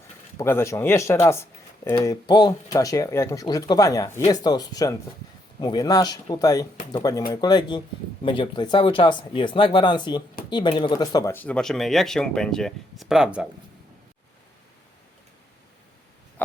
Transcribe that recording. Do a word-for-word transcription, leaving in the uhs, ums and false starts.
Pokazać ją jeszcze raz po czasie jakimś użytkowania. Jest to sprzęt, mówię, nasz tutaj, dokładnie mojej kolegi. Będzie tutaj cały czas, jest na gwarancji i będziemy go testować. Zobaczymy, jak się będzie sprawdzał.